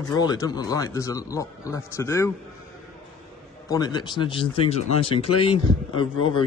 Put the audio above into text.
Overall, it doesn't look like there's a lot left to do. Bonnet lips and edges and things look nice and clean. Overall, very